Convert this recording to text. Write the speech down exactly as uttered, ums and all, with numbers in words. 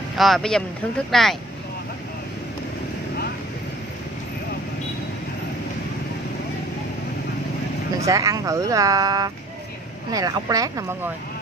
Rồi bây giờ mình thưởng thức đây. Mình sẽ ăn thử uh, cái này là ốc lát nè mọi người.